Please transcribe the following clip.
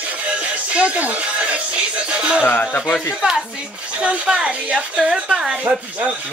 Ia uite, mă. Da, te-a povestit. Some party after party. Hai.